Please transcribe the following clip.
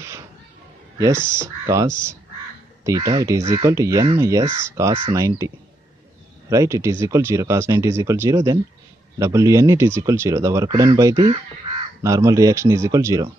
S cos theta, it is equal to N S cos 90, right? It is equal 0. Cos 90 is equal 0, then WN it is equal 0. The work done by the normal reaction is equal 0.